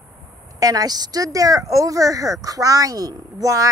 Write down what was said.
And I stood there over her crying. Why?